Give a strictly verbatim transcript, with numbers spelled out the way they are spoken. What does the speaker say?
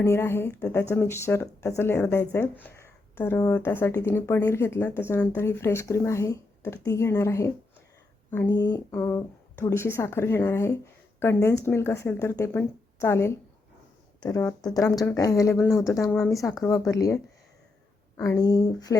पनीर आहे, तर त्याचं मिक्सचर, त्याचं लेअर द्यायचं आहे. तर त्यासाठी तिने पनीर घेतलं. त्याच्यानंतर ही फ्रेश क्रीम आहे, तर ती घेणार आहे आणि थोडीशी साखर घेणार आहे. कंडेन्स्ड मिल्क असेल तर ते पण चालेल. तर आत्ता तर आमच्याकडे काय अवेलेबल नव्हतं, त्यामुळे आम्ही साखर वापरली आहे. आणि फ्ले.